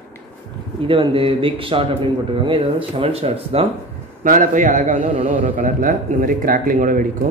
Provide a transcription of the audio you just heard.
இது வந்து big shot அப்படின்னு போட்டிருக்காங்க. இது வந்து 7 ஷாட்ஸ் தான். மேலே போய் அழகாக வந்து ஒன்று ஒரு கலரில் இந்த மாதிரி கிராக்லிங்கோட வெடிக்கும்.